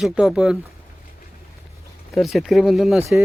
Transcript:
शकतो आपण. तर शेतकरी बंधूंना असे.